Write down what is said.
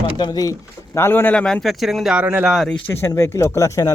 19 నాలుగో నెల మ్యానుఫ్యాక్చరింగ్ ఉంది, ఆరో నెల రిజిస్ట్రేషన్ వెహికల్. 1,40.